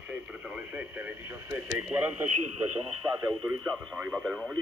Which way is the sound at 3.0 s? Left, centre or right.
Right.